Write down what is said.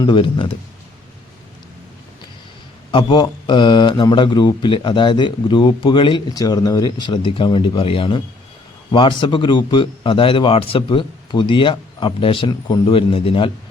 കൊണ്ടുവരുന്നത്. അപ്പോൾ നമ്മുടെ ഗ്രൂപ്പിൽ, അതായത് ഗ്രൂപ്പുകളിൽ ചേർന്നവർ ശ്രദ്ധിക്കാൻ വേണ്ടി പറയുകയാണ്. വാട്സപ്പ് ഗ്രൂപ്പ്, അതായത് വാട്സപ്പ് പുതിയ അപ്ഡേഷൻ കൊണ്ടുവരുന്നതിനാൽ.